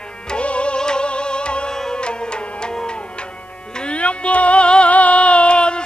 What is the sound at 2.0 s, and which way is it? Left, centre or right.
Music, left.